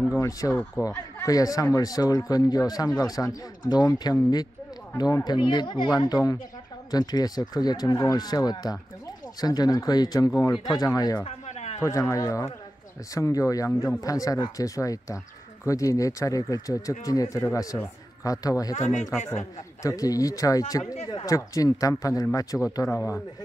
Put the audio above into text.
전공을 세웠고 그의 3월 서울 근교 삼각산 노은평 및 우관동 전투에서 크게 전공을 세웠다. 선조는 그의 전공을 포장하여 성교 양종 판사를 제수하였다. 그 뒤 네 차례 걸쳐 적진에 들어가서 가토와 회담을 갖고 특히 2차의 적진 담판을 마치고 돌아와.